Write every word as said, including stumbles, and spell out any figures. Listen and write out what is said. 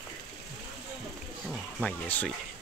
哦，卖也水。